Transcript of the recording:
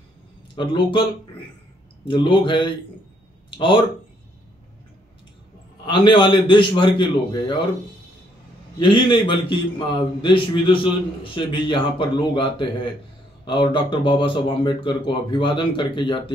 और लोकल जो लोग हैं और आने वाले देश भर के लोग हैं, और यही नहीं बल्कि देश विदेशों से भी यहाँ पर लोग आते हैं और डॉक्टर बाबा साहब आम्बेडकर को अभिवादन करके जाते।